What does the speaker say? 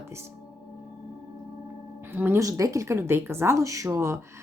Мені вже декілька людей казало, що.